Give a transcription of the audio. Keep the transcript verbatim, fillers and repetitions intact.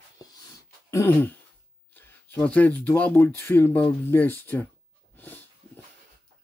Смотреть два мультфильма вместе.